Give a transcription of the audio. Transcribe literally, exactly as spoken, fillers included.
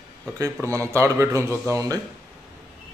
Okay, ఇప్పుడు మనం third bedroom చూద్దామండి.